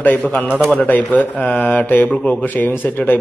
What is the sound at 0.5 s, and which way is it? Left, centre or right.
Speech, centre.